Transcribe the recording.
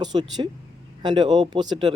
Switch അതിന്റെ opposite.